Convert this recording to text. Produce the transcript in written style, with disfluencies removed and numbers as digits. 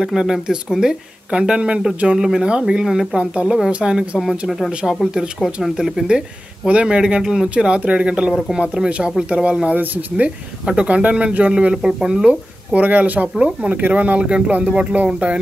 నిర్ణయం తీసుకుంది. కంటైన్మెంట్ జోన్లు మినహా మిగిలిన అన్ని ప్రాంతాల్లో వ్యవసాయానికి సంబంధించినటువంటి షాపులు తెరుచుకోవచ్చునని తెలిపింది. ఉదయం 7 గంటల నుంచి రాత్రి 7 గంటల వరకు మాత్రమే షాపులు తెరవాలని ఆదేశించింది. అటు కంటైన్మెంట్ జోన్లు వెలుపల పండ్లు, కూరగాయల షాపులు మనకు 24 గంటలు అందుబాటులో ఉంటాయని.